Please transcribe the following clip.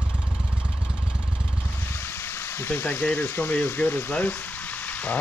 You think that gator's gonna be as good as those?